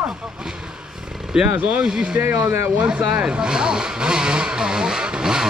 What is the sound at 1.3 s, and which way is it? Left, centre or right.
Speech, right.